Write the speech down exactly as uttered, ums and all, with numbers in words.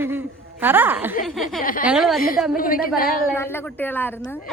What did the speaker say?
പറ, ഞങ്ങൾ വന്നിട്ട് അമ്മയ്ക്ക് എന്താ പറയാനുള്ളത്? നല്ല കുട്ടികളായിരുന്നു.